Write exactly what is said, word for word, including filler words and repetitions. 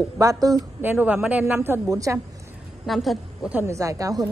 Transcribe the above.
ba tư, đen đô vàng mắt đen, năm thân bốn trăm. năm thân, có thân này dài cao hơn.